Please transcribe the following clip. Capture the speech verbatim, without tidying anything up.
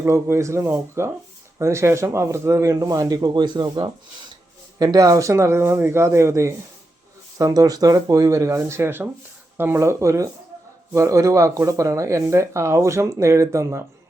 Clock വൈസിൽ നോക്കുക. അതിനുശേഷം ആ വൃത്തത്തെ വീണ്ടും anti clock vice നോക്കുക. എന്റെ ആവശ്യം നടത്തുന്ന നികാദേവതയെ സന്തോഷത്തോടെ പോയി വരിക. അതിനുശേഷം നമ്മൾ ഒരു ഒരു വാക്കൂടെ പറയണം, എന്റെ ആവശ്യം നേടിത്തന്ന.